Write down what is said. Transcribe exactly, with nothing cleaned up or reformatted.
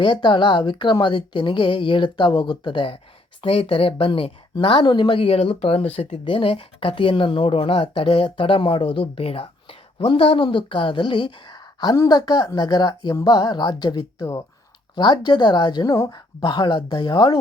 ಬೇತಾಳ ವಿಕ್ರಮಾದಿತ್ಯನಿಗೆ ಹೇಳುತ್ತಾ ಹೋಗುತ್ತದೆ. ಸ್ನೇಹಿತರೆ, ಬನ್ನಿ, ನಾನು ನಿಮಗೆ ಹೇಳಲು ಪ್ರಾರಂಭಿಸುತ್ತಿದ್ದೇನೆ. ಕಥೆಯನ್ನು ನೋಡೋಣ, ತಡೆ ತಡ ಮಾಡೋದು ಬೇಡ. ಒಂದಾನೊಂದು ಕಾಲದಲ್ಲಿ ಅಂಧಕ ನಗರ ಎಂಬ ರಾಜ್ಯವಿತ್ತು. ರಾಜ್ಯದ ರಾಜನು ಬಹಳ ದಯಾಳು.